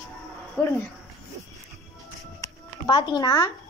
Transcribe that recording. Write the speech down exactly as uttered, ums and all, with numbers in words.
கொடுங்க. பார்த்தீங்கன்னா.